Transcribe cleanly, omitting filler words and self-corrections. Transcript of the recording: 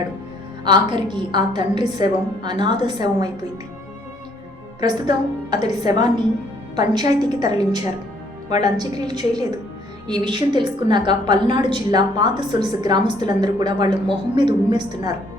ఆఖరికి ఆ తండ్రి శవం అనాథ శవం అయిపోయింది. ప్రస్తుతం అతడి శవాన్ని పంచాయతీకి తరలించారు. వాళ్ళు అంత్యక్రియలు చేయలేదు. ఈ విషయం తెలుసుకున్నాక పల్నాడు జిల్లా పాత సొలుసు గ్రామస్తులందరూ కూడా వాళ్ళ మొహం మీద ఉమ్మేస్తున్నారు.